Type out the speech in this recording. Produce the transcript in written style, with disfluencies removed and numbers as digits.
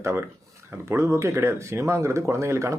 தவறு. அது பொழுதுபோக்கே கிடையாது. சினிமாங்கிறது குழந்தைங்களுக்கான.